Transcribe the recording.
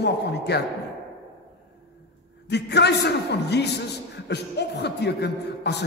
Van die kerk nie. Die kruisiging van Jesus is opgeteken as 'n